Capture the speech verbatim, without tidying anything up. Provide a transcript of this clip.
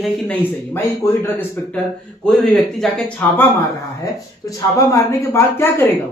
है कि नहीं सही है। भाई कोई ड्रग इंस्पेक्टर, कोई भी व्यक्ति जाके छापा मार रहा है तो छापा मारने के बाद क्या करेगा?